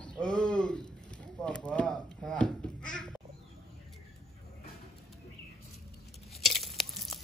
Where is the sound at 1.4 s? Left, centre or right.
Centre.